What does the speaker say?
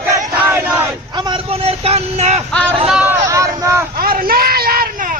আমার বোনের কান্না আর না, আর না, আর না, আর না।